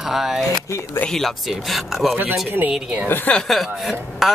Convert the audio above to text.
Hi. He loves you. Well, you I'm Canadian.